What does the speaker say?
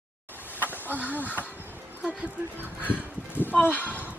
아, 배불러. 아.